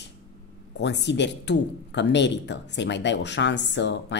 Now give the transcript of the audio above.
Consideri tu că merită să-i mai dai o șansă, mai